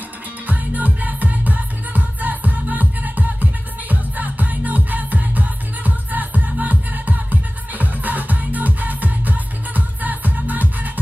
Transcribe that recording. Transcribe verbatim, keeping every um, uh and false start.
Пойду плясать, доски гнутся, сарафан короток, ребята смеются. Пойду плясать, доски гнутся, сарафан короток, ребята смеются. Пойду плясать, доски гнутся, сарафан короток.